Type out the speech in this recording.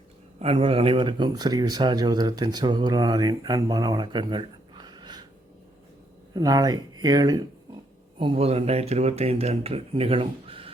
அன்பர்கள் அனைவருக்கும் ஸ்ரீ விசா ஜோதிடத்தின் சிவகுருநாதனின் அன்பான வணக்கங்கள். நாளை 7/9/2025 அன்று நிகழும்.